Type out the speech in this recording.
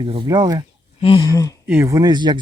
Підробляли. Угу. І вони як